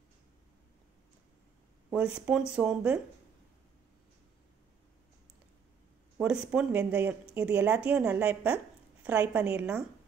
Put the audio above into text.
ஒரு ஸ்பூன் சோம்பு, ஒரு ஸ்பூன் வெந்தயம். இது எல்லாத்தையும் நல்லா இப்போ ஃப்ரை பண்ணிடலாம்.